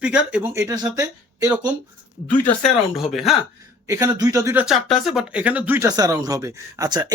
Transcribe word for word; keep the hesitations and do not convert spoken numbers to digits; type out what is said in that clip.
Speaker এবং এটার সাথে এরকম দুইটা সারাউন্ড হবে। হ্যাঁ, এখানে দুইটা দুইটা চারটা আছে, বাট এখানে দুইটা সারাউন্ড হবে। আচ্ছা।